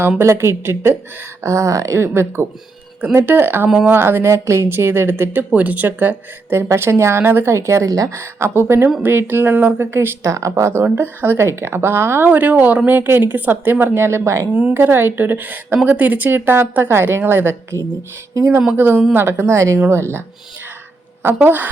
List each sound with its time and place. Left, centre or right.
0.2 s speech: right
1.5 s a woman's voice: right
2.0 s a woman's voice: right
8.1 s speech: right
10.2 s a woman's voice: right
10.8 s speech: right
12.3 s speech: right
14.7 s speech: right
18.8 s speech: right
19.5 s a woman's voice: right
21.4 s speech: right